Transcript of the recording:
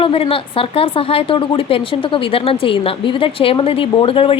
വരുന്ന സർക്കാർ സഹായത്തോടുകൂടി പെൻഷൻ തുക വിതരണം ചെയ്യുന്ന വിവിധ ക്ഷേമനിധി ബോർഡുകൾ വഴി.